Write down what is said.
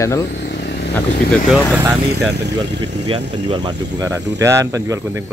Channel Agus Widodo, petani dan penjual bibit durian, penjual madu bunga randu, dan penjual gunting.